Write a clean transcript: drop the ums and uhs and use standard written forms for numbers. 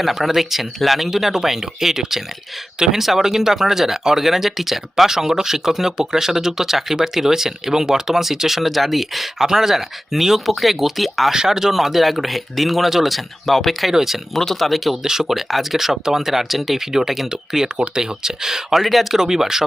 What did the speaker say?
আপনারা দেখছেন learning Duniya 2.0 YouTube channel. তো ফ্রেন্ডস, আবারও কিন্তু আপনারা যারা অর্গানাইজার টিচার বা সংগঠক শিক্ষক নিয়োগ প্রক্রিয়ার সাথে যুক্ত চাকরি প্রার্থী রয়েছেন এবং বর্তমান সিচুয়েশনে যা দিয়ে আপনারা যারা নিয়োগ প্রক্রিয়ায় গতি আসার জন্য অধীর আগ্রহে দিন গোনা চলেছেন বা অপেক্ষায় রয়েছেন, মূলত তাদেরকে উদ্দেশ্য করে আজকের সপ্তাহান্তের আর্জেন্ট এই ভিডিওটা কিন্তু ক্রিয়েট করতেই হচ্ছে। অলরেডি আজকে রবিবার।